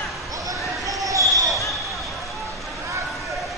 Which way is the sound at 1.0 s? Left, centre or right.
Right.